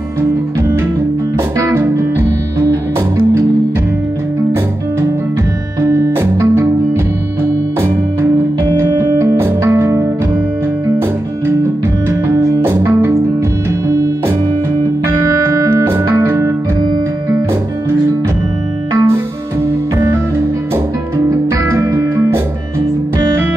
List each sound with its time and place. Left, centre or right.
1.7 s music: right
5.8 s music: right
8.7 s music: right
12.1 s music: right
15.8 s music: right
18.9 s music: right